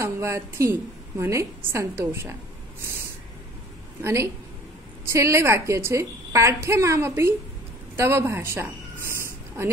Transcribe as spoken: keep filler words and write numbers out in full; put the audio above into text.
સંવાદથી મને સંતોષા. અને છેલ્લે વાક્ય છે, પાઠ્યમામપી તવ ભાષા. અને.